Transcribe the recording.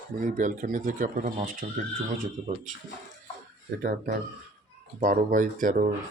এবং এই ব্যালকনি থেকে আপনারা মাস্টার বেডরুমও যেতে পারছেন। এটা আপনার 12 বাই 13।